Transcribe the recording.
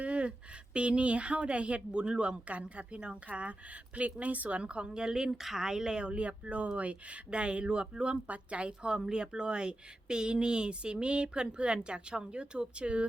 ปีนี้เฮาได้เฮ็ดบุญร่วมกันค่ะพี่น้องคะพริกในสวนของยายลินขายแล้วเรียบร้อย ได้รวบรวมปัจจัยพร้อมเรียบร้อย ปีนี้สิมีเพื่อนๆจากช่อง YouTube ชื่อ